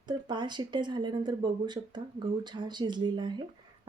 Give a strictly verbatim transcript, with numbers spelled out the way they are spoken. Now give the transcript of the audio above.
तर पाच शिट्ट्या झाल्यानंतर बघू शकता गहू छान शिजलेला आहे.